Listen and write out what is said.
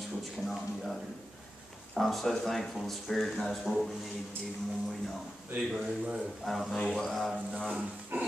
Which cannot be uttered. I'm so thankful the Spirit knows what we need even when we don't. Amen. I don't know what I've done.